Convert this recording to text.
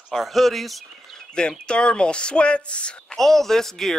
Our hoodies, them thermal sweats, all this gear.